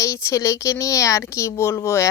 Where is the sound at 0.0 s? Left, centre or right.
Left.